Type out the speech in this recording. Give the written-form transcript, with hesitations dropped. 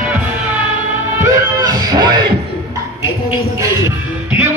水。